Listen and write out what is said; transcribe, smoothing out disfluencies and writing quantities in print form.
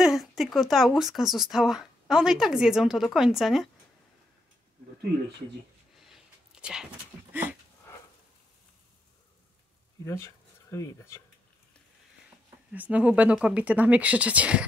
Tylko ta łuska została. A one i tak zjedzą to do końca, nie? Bo tu ile siedzi? Gdzie? Widać? Trochę widać. Znowu będą kobiety na mnie krzyczeć.